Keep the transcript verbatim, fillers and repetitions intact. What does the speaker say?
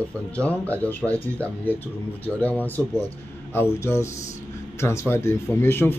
Fonjong. I just write it. I'm here to remove the other one, so but I will just transfer the information.